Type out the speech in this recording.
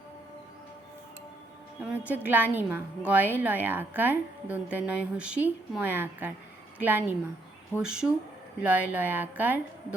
যেমন হচ্ছে গ্লানিমা, গয়ে লয় আকার, দন্তে নয় হসি ময় আকার, গ্লানিমা। হসু লয় লয় আকার।